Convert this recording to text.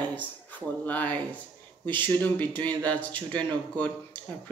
For lies. We shouldn't be doing that, children of God. I pray.